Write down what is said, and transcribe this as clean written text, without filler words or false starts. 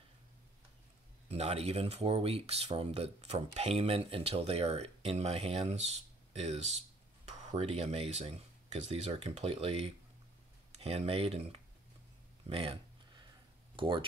Not even 4 weeks from payment until they are in my hands is pretty amazing, because these are completely handmade and, man, gorgeous.